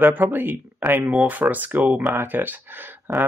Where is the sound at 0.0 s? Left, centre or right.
Right.